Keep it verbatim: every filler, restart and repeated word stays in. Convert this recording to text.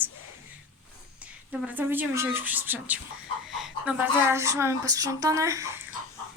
Dobra, to widzimy się już przy sprzęcie. Dobra, teraz już mamy posprzątane.